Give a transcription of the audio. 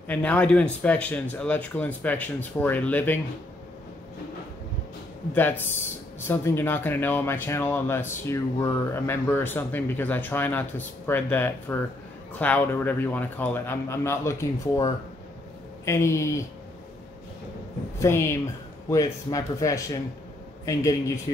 And now I do inspections, electrical inspections for a living. That's something you're not going to know on my channel unless you were a member or something, because I try not to spread that for clout or whatever you want to call it. I'm not looking for any fame with my profession and getting YouTube.